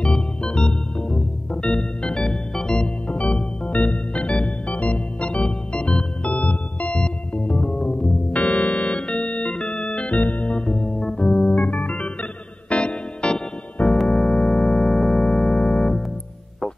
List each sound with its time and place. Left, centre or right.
0.0 s organ: centre
3.1 s organ: left
6.2 s music: left
9.1 s organ: left
10.1 s organ: left
14.0 s music: centre